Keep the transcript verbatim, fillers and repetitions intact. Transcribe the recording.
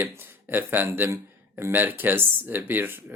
Efendim merkez, bir.